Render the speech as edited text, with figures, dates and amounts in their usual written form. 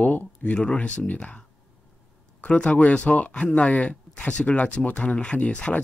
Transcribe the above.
위로를 했습니다. 그렇다고 해서 한나의 자식을 낳지 못하는 한이 사라지지